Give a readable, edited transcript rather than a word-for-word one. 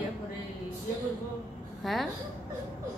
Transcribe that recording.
হ্যাঁ।